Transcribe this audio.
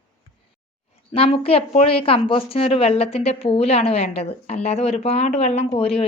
നമുക്ക് എപ്പോഴും ഈ കമ്പോസ്റ്റിനൊരു വെള്ളത്തിന്റെ പൂലാണ് വേണ്ടത്. അല്ലാതെ ഒരുപാട് വെള്ളം കോരി.